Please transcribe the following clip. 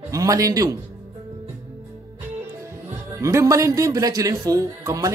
Maliyɛndenw, n bɛ maliyɛnden bɛɛ lajɛlen fo ka maliyɛn.